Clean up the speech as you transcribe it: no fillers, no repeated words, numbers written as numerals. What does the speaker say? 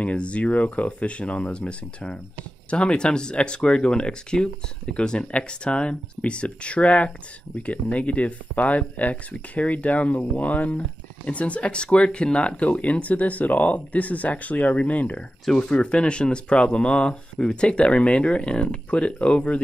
A zero coefficient on those missing terms. So how many times does x squared go into x cubed? It goes in x times. We subtract, we get negative 5x. We carry down the 1. And since x squared cannot go into this at all, this is actually our remainder. So if we were finishing this problem off, we would take that remainder and put it over